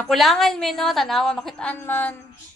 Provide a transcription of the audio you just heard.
Kulangan mi, no, tanawa makitaan man.